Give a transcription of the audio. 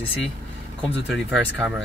You see, comes with the reverse camera.